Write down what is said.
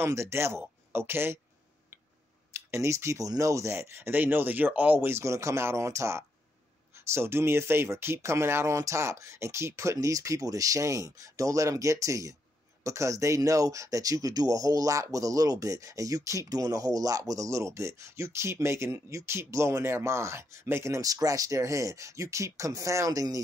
The devil, okay? And these people know that, and they know that you're always going to come out on top. So do me a favor, keep coming out on top and keep putting these people to shame. Don't let them get to you, because they know that you could do a whole lot with a little bit, and you keep doing a whole lot with a little bit. You keep blowing their mind, making them scratch their head. You keep confounding these